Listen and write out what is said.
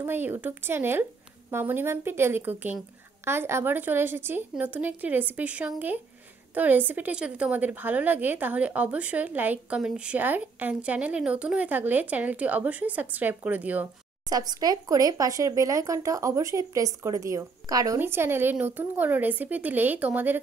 My YouTube channel Mamoni Mampi daily cooking. আজ আবারও চলে এসেছি নতুন একটি রেসিপির সঙ্গে। তো রেসিপিটি যদি তোমাদের ভালো লাগে তাহলে অবশ্যই like, comment, share and চ্যানেলে নতুন হয়ে থাকলে চ্যানেলটি অবশ্যই সাবস্ক্রাইব করে দিও। সাবস্ক্রাইব করে পাশের বেল আইকনটা অবশ্যই প্রেস করে দিও, কারণ আমি চ্যানেলে নতুন কোনো রেসিপি দিলেই তোমাদের